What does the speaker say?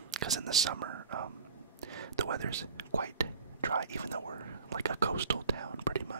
Because in the summer, the weather's quite dry, even though we're like a coastal town pretty much.